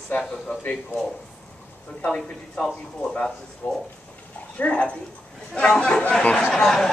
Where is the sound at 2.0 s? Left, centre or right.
Centre.